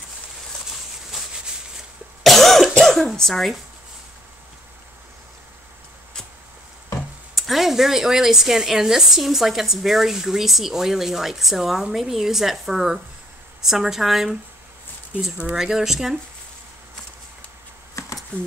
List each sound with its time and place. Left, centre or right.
2.2 s cough: centre
7.3 s speech: centre
15.5 s speech: centre
18.0 s a sound: left